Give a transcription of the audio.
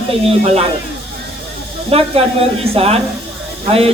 ไม่มีพลัง นักการเมืองอีสานพย